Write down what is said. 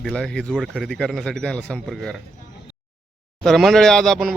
दिला. ही जोड खरेदी करण्यासाठी त्यांना संपर्क करा. तर मंडळी, आज आपण.